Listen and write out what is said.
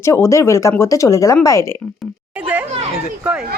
ওদের welcome করতে চলে গেলাম বাইরে। কই?